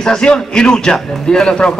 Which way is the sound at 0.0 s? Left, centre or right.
Centre.